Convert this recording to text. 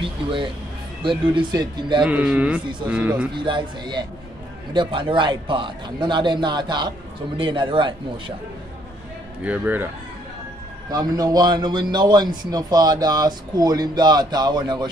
Pickney weh do di same thing like what she see, so she just feel like seh, yeah, mi deh pon di right path, and none a dem nah talk, so mi deh inna di right motion. Yeah, bredda. Cause mi nuh want, no once no father scold him daughter when a go